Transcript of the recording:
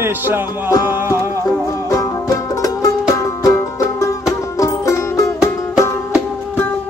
আমার।